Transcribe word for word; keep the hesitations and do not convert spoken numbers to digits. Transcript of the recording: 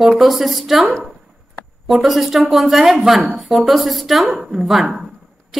Photosystem, photosystem कौन सा है, one, photosystem one.